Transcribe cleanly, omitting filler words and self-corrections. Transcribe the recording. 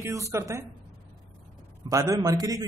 Use करते हैं? By the way mercury को।